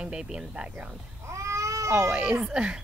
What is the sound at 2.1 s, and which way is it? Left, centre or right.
Speech, right.